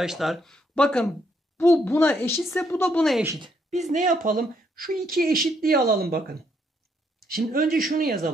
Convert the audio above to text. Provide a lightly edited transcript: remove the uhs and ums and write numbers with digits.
Arkadaşlar bakın bu buna eşitse bu da buna eşit. Biz ne yapalım? Şu iki eşitliği alalım bakın. Şimdi önce şunu yazalım.